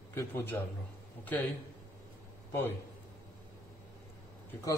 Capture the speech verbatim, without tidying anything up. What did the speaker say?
Per poggiarlo, ok? Poi che cosa?